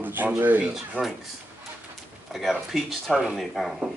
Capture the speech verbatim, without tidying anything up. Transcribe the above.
Bunch of peach drinks. I got a peach turtleneck on.